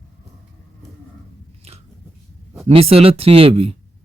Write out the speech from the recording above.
নিচে হলো 3ab।